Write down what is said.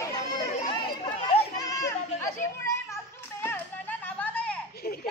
আজি মোৰ এই মাছটো বেয়া হ'ল, নহয় নাবালে।